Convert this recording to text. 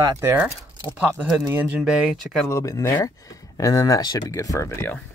That there. We'll pop the hood in the engine bay, check out a little bit in there, and then that should be good for our video.